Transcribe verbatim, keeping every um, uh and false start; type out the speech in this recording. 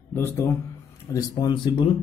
दोस्तों, रिस्पॉन्सिबल।